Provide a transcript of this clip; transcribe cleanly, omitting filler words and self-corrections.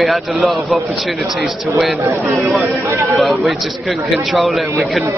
We had a lot of opportunities to win, but we just couldn't control it and we couldn't.